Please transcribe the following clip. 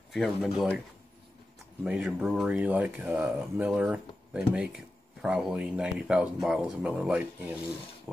If you've ever been to like a major brewery like Miller, they make probably 90,000 bottles of Miller Lite in